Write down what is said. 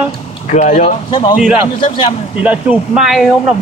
Cười vô. Sếp bảo chỉ là sếp xem. Chỉ là chụp mai hôm nào.